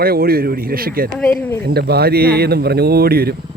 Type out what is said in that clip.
ഓടി വരും, ഓടി രക്ഷിക്കാൻ. വരും വരും. എന്റെ ഭാര്യയെന്നും പറഞ്ഞ് ഓടി വരും.